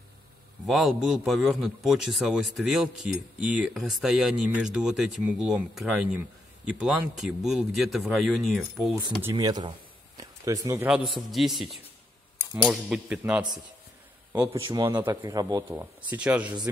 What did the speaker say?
Вал был повернут по часовой стрелке, и расстояние между вот этим углом крайним и планки был где-то в районе полусантиметра. То есть, ну, градусов 10, может быть 15. Вот почему она так и работала. Сейчас же.